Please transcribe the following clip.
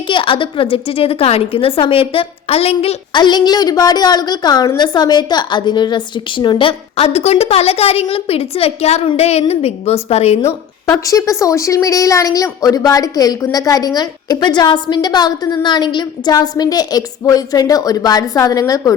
അത് പ്രൊജക്റ്റ് ചെയ്ത് കാണിക്കുന്ന സമയത്ത് അല്ലെങ്കിൽ ഒരുപാട് ആളുകൾ കാണുന്ന സമയത്ത് അതിനൊരു റെസ്ട്രിക്ഷൻ ഉണ്ട്. അതുകൊണ്ട് പല കാര്യങ്ങളും പിടിച്ചു വെക്കാറുണ്ട് എന്നും ബിഗ് ബോസ് പറയുന്നു. പക്ഷെ ഇപ്പൊ സോഷ്യൽ മീഡിയയിലാണെങ്കിലും ഒരുപാട് കേൾക്കുന്ന കാര്യങ്ങൾ, ഇപ്പൊ ജാസ്മിന്റെ ഭാഗത്തു നിന്നാണെങ്കിലും ജാസ്മിന്റെ X boy friend ഒരുപാട് സാധനങ്ങൾ